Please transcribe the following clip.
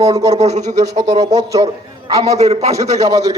কর্মসূচিতে 17 বছর আমাদের পাশে থেকে আমাদেরকে।